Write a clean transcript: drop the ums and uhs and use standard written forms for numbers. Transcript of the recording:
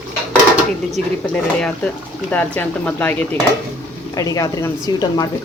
ಇಲ್ಲಿ ಜಿಗರಿ ಪಲ್ಯ ರೆಡಿ ಆತು. ದಾಲ್ಚೆ ಅಂತ ಮೊದ್ಲು ಆಗೈತಿ. ಈಗ ಅಡಿಗೆ ಆತ್ರಿ. ನಮ್ಮ ಸ್ವೀಟ್ ಒಂದು ಮಾಡಬೇಕು.